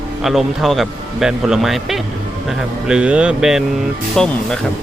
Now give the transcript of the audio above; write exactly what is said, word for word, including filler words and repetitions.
อารมณ์เท่ากับแบรนด์ผลไม้เป๊ะนะครับ หรือแบรนด์ส้มนะครับ